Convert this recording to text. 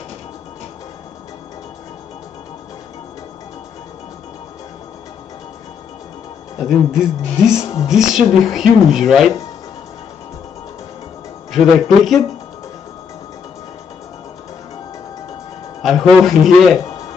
I think this should be huge, right? Should I click it? I hope, yeah.